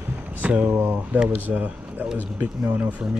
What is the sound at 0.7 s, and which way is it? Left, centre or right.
Speech, right.